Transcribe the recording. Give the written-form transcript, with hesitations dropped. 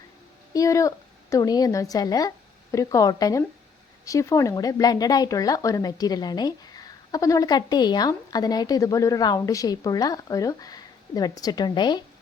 ഈ ഒരു തുണി എന്ന് വെച്ചാൽ ഒരു കോട്ടനും ഷിഫോണും കൂടെ ബ്ലെൻഡഡ് ആയിട്ടുള്ള ഒരു മെറ്റീരിയലാണ്. അപ്പോൾ നമ്മൾ കട്ട് ചെയ്യാം. അതിനായിട്ട് ഇതുപോലൊരു റൗണ്ട് ഷേപ്പുള്ള ഒരു ഇത് വെച്ചിട്ടുണ്ടേ.